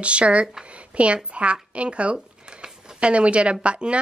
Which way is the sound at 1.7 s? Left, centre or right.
Right.